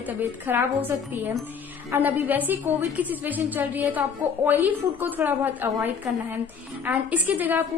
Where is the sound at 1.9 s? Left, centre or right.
Right.